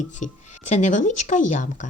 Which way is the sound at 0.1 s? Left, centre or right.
Left.